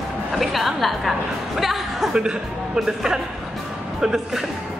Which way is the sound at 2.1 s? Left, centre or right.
Centre.